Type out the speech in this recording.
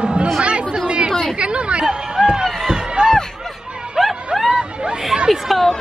Nu mai să mergem, că nu mai... Ik zou.